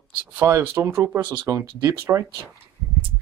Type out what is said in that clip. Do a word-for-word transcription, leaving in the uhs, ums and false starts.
Five Stormtroopers is going to deep strike.